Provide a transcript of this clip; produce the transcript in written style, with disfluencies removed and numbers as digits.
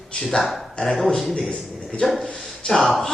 주다 라고 보시면 되겠습니다. 그죠? 자,